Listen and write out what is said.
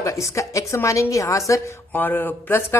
इसका x मानेंगे, हाँ सर, और प्लस का।